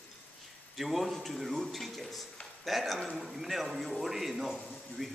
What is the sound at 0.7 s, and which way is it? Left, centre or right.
A man's voice, centre.